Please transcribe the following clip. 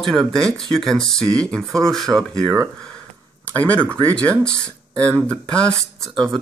In update, you can see in Photoshop here, I made a gradient and passed the